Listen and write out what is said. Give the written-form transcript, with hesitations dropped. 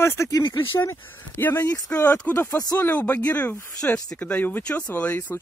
С такими клещами. Я на них сказала, откуда фасоля у Багиры в шерсти, когда ее вычесывала и случайно.